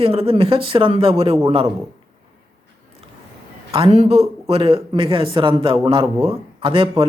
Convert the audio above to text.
மிகச்சிறந்த ஒரு உணர்வு. அன்பு ஒரு மிக சிறந்த உணர்வு. அதே போல்.